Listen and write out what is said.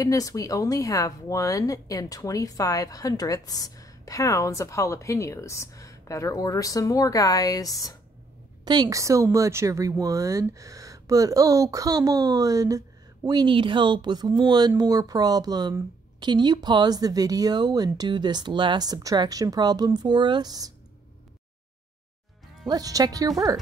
Goodness, we only have 1 and 25 hundredths pounds of jalapenos. Better order some more, guys. Thanks so much, everyone. But oh, come on. We need help with one more problem. Can you pause the video and do this last subtraction problem for us? Let's check your work.